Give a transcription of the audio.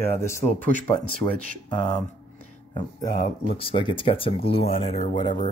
This little push button switch looks like it's got some glue on it or whatever.